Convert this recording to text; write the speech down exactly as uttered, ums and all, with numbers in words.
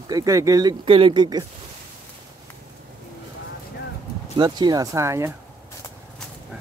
Cây cây cây cây lên cây, cây. Rất chi là sai nhé.